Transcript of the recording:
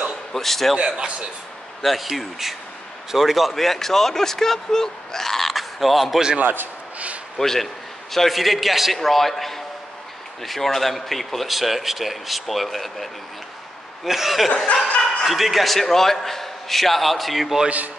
But still. They're massive. They're huge. It's already got VXR dust cap, look. Oh, I'm buzzing, lads. Buzzing. So if you did guess it right, and if you're one of them people that searched it and spoiled it a bit, didn't you? If you did guess it right, shout out to you boys.